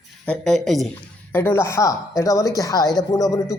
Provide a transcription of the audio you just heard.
এই যে এটা হলো হা, এটা বলে কি হা, এটা পূর্ণ।